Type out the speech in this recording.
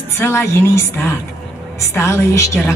Zcela jiný stát. Stále ještě.